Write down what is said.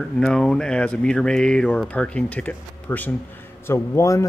Known as a meter maid or a parking ticket person. It's a one